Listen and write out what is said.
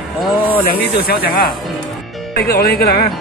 哦，两粒就有小奖啊，一个我一个人啊。